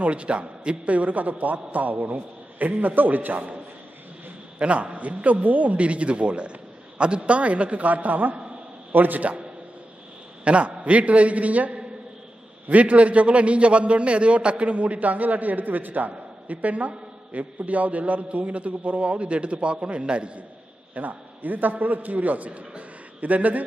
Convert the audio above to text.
ஒழிச்சிட்டாங்க. இப்போ இவருக்கு அதை பார்த்தாகணும், என்னத்தை ஒழிச்சாங்க, ஏன்னா என்னமோ ஒன்று இருக்குது போல, அதுதான் எனக்கு காட்டாம ஒழிச்சிட்டான். ஏன்னா வீட்டில் இருக்கிறீங்க, வீட்டில் இருக்கக்குள்ள நீங்க வந்தோடனே எதையோ டக்குன்னு மூடிட்டாங்க, இல்லாட்டி எடுத்து வச்சுட்டாங்க. இப்போ என்ன, எப்படியாவது எல்லாரும் தூங்கினதுக்கு பிறவாவது இதை எடுத்து பார்க்கணும் என்ன இருக்குது. ஏன்னா இது தான் கியூரியாசிட்டி. இது என்னது?